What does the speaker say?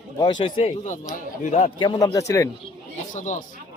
বয়স হয়েছে? দুই দাঁত। কেমন দাম চাচ্ছিলেন? 110।